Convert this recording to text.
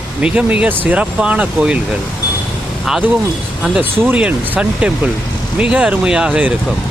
மிக மிக சிறப்பான கோயில்கள். அதுவும் அந்த சூரியன் சன் டெம்பிள் மிக அருமையாக இருக்கும்.